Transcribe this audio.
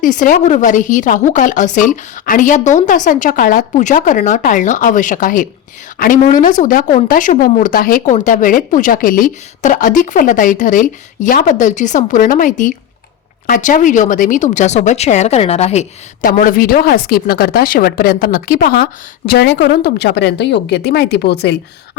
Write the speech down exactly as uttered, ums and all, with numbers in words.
तिसऱ्या गुरुवारीही राहुकाल असेल आणि या दोन तासांच्या काळात पूजा करणं टाळणं आवश्यक आहे. आणि म्हणूनच उद्या कोणता शुभ मुहूर्त आहे, कोणत्या वेळेत पूजा केली तर अधिक फलदायी ठरेल, याबद्दलची संपूर्ण माहिती आजच्या व्हिडिओमध्ये मी तुमच्यासोबत शेअर करणार आहे. त्यामुळे व्हिडिओ हा स्किप न करता शेवटपर्यंत नक्की पहा, जेणेकरून तुमच्यापर्यंत योग्य ती माहिती पोहोचेल.